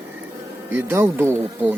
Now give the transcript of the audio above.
І дав дугу.